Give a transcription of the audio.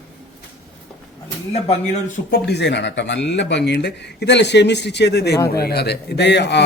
നല്ല ഭംഗിയുള്ള ഒരു സൂപ്പർ ഡിസൈൻ ആണ് കേട്ടോ. നല്ല ഭംഗിയുണ്ട്. ഇതല്ലേ ഷെമി സ്റ്റിച്ച് ചെയ്ത് ഇതേ മോഡൽ. അതെ, ഇത്.